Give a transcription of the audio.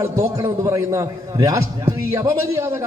തോക്കണമെന്ന് പറയുന്ന രാഷ്ട്രീയ അപമര്യാദ.